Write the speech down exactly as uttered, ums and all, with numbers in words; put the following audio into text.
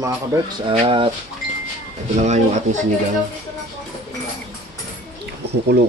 Mga kaberks, at ito na nga yung ating sinigang. Kumukulo.